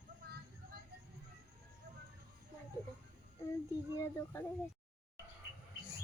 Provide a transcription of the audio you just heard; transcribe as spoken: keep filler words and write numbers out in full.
আমার দিদিরা দোকানে গেছে।